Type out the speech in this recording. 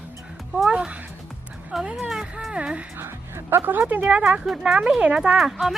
โอ๊ย อ๋อ ไม่เป็นไรค่ะ เออ ขอโทษจริงๆนะจ๊ะ คือน้าไม่เห็นนะจ๊ะ อ๋อ